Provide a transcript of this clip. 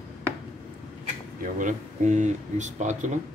E agora com uma espátula.